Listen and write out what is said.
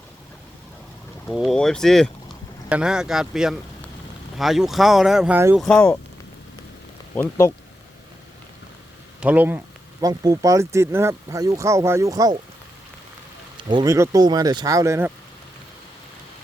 โอ้ FC นะฮะอากาศเปลี่ยน พายุเข้านะพายุเข้า ฝนตก ถล่มวังปู่ปาริจิตนะครับ พายุเข้าพายุเข้า โอ้มีรถตู้มาแต่เช้าเลยนะครับ